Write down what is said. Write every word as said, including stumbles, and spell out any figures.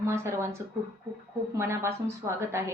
तुम्हा सर्वांचं खूप खूप खूप मनापासून स्वागत आहे.